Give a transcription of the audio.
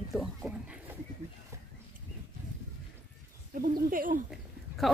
Ito ang kuan. Ay, bumbong tayo.